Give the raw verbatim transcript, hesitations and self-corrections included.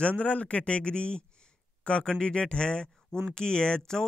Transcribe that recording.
General category का candidate है उनकी है।